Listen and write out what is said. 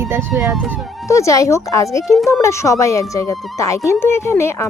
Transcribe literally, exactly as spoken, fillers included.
দিদা শুয়ে আছে। তো যাই হোক, আজকে কিন্তু আমরা সবাই এক জায়গাতে, তাই কিন্তু এখানে।